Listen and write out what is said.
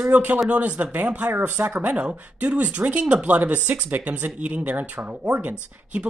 Serial killer known as the Vampire of Sacramento due to his drinking the blood of his 6 victims and eating their internal organs. He